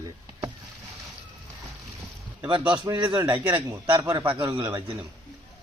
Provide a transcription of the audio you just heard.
এবার 10 মিনিটের জন্য ঢাকিয়ে রাখবো, তারপরে পাকোড়াগুলো ভাজিয়ে নেবো।